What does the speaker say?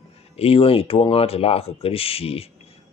I yùe yi tuo ṅa te la’ kùkùt shi.